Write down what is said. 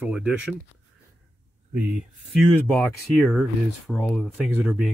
Addition. The fuse box here is for all of the things that are being